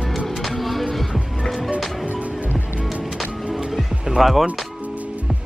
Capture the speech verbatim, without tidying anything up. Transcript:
Den drejer rundt.